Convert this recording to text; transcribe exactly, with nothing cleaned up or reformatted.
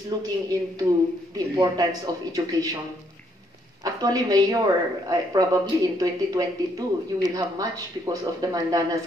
Looking into the importance of education. Actually, Mayor, I, probably in twenty twenty-two, you will have much because of the Mandanas.